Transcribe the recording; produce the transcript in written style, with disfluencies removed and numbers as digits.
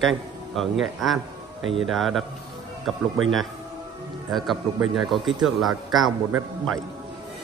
Canh ở Nghệ An. Anh ấy đã đặt cặp lục bình này. Cặp lục bình này có kích thước là cao 1m7.